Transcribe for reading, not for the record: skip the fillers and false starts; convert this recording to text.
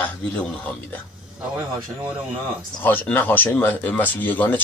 تحویل اون‌ها می‌دن. آقای هاشمی مال اوناست. نه، هاشمی مسئول یگانه.